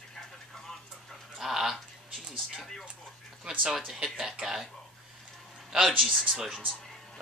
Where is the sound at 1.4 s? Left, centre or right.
Centre.